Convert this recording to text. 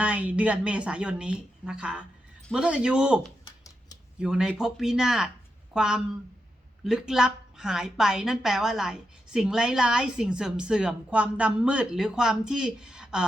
ในเดือนเมษายนนี้นะคะมฤตยู อยู่ในภพวินาศความ ลึกลับหายไปนั่นแปลว่าอะไร สิ่งร้ายๆสิ่งเสื่อมๆความดำมืดหรือความที่